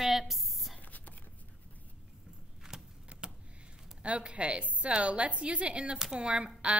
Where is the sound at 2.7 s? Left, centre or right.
Centre.